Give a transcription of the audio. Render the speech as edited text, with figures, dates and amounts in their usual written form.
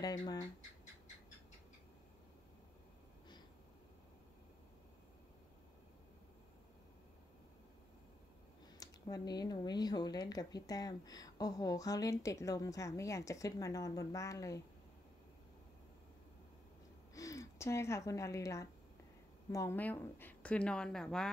ใดมา วันนี้หนูไม่อยู่เล่นกับพี่แต้ม โอ้โห เขาเล่นติดลมค่ะ ไม่อยากจะขึ้นมานอนบนบ้านเลย ใช่ค่ะ คุณอารีรัตน์ มองไม่ คือนอนแบบว่า